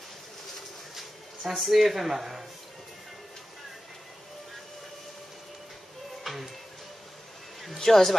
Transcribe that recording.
3、4月份吧，啊。嗯。你最好是把。